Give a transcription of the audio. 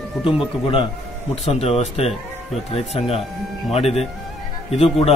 ಕುಟುಂಬಕ್ಕೂ ಕೂಡ ಮುಟ್ಟಿಸುವಂಥ ವ್ಯವಸ್ಥೆ ಇವತ್ತು ರೈತ ಸಂಘ ಮಾಡಿದೆ. ಇದು ಕೂಡ.